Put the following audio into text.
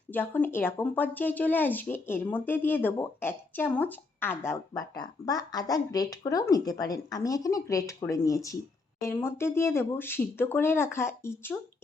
যখন এরকম পর্যায়ে চলে আসবে, এর মধ্যে দিয়ে দেবো 1 চামচ আদা বাটা বা আদা গ্রেট করেও নিতে পারেন, আমি এখানে গ্রেট করে নিয়েছি। এর মধ্যে দিয়ে দেবো সিদ্ধ করে রাখা ইঁচড়।